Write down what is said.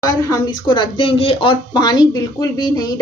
पर हम इसको रख देंगे और पानी बिल्कुल भी नहीं।